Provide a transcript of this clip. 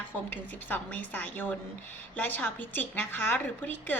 คมถึง 12 เมษายน และชาวพิจิกนะคะ หรือผู้ที่เกิด